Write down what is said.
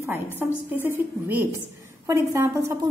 Some specific weights. For example, suppose